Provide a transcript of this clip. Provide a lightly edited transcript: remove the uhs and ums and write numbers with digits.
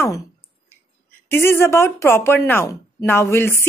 This is about proper noun. Now we'll see.